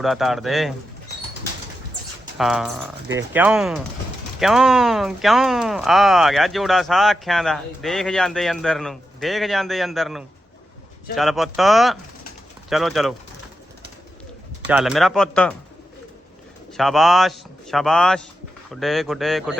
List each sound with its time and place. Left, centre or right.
0.0 s speech: centre
2.4 s speech: centre
14.7 s speech: centre
16.7 s speech: centre